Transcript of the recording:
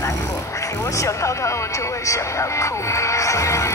难过，我想到他，我就会想要哭。